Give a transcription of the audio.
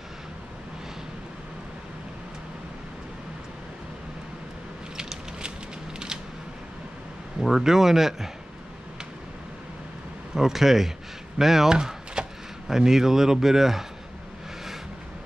We're doing it. Okay, now I need a little bit of